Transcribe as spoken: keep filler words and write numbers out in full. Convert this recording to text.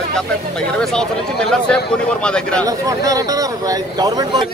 గత ఇరవై సంవత్సరాల నుంచి మిల్లర్సే కొనేవారు మా దగ్గర. గవర్నమెంట్.